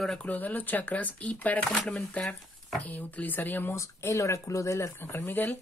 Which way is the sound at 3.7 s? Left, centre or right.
Left.